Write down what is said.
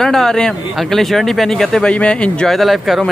आ रहे हैं, अंकल ने शर्ट नहीं पहनी, कहते भाई मैं enjoy the life कर रहा हूँ।